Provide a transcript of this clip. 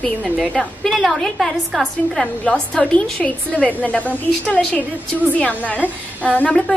ചെയ്യുന്നുണ്ട് കേട്ടോ. പിന്നെ L'Oreal Paris casting creme gloss 13 ഷെയ്ഡ്സിൽ വരുന്നുണ്ട്. അപ്പോൾ നമുക്ക് ഇഷ്ടമുള്ള ഷെയ്ഡ് ചൂസ് ചെയ്യാവുന്നതാണ്. നമ്മളിപ്പോൾ